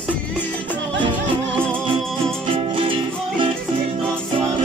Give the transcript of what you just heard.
Suavecito.